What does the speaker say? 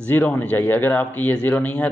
0 होनी चाहिए। अगर आपकी ये 0 नहीं है।